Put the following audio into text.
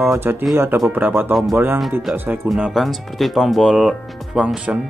Jadi ada beberapa tombol yang tidak saya gunakan seperti tombol function.